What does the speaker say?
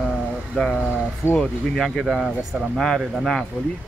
da fuori, quindi anche da Castellammare, da Napoli.